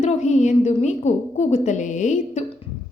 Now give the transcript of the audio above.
ದ್ರೋಹಿ ಎಂದು ಮೀಕು ಕೂಗುತ್ತಲೇ ಇತ್ತು.